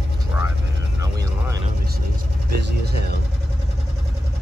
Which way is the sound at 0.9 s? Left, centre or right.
Centre.